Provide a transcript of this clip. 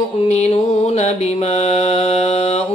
يؤمنون بما.